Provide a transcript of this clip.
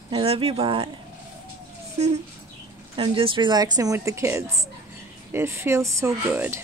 I love you, Bot. I'm just relaxing with the kids. It feels so good.